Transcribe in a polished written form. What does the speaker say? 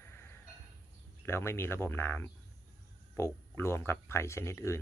แล้วไม่มีระบบน้ำ ปลูกรวมกับไผ่ชนิดอื่น